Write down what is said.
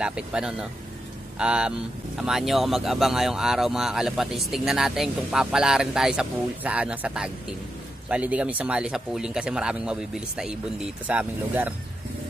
Lapit pa nun, no? Samahan nyo ako mag-abang ngayong araw, mga kalapatids. Tignan natin kung papalarin tayo sa pool, sa tag team. Bali di kami sumali sa pooling kasi maraming mabibilis na ibon dito sa aming lugar.